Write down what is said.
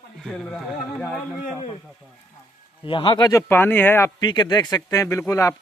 झेल रहा है। यहाँ एकदम साफा साफा। यहाँ का जो पानी है आप पी के देख सकते हैं, बिल्कुल आप।